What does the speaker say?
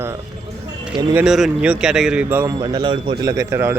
Emmiganur new category విభాగం బండలాగుడు పోటీలకు అయితే రావడం.